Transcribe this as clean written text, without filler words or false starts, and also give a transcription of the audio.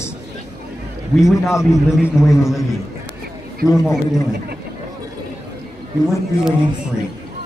We would not be living the way we're living, doing what we're doing. We wouldn't be living free.